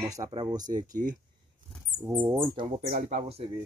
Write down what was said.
Vou mostrar pra você aqui. Voou, então vou pegar ali pra você ver.